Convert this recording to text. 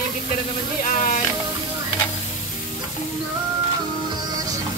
Ingit ka na naman, Gian.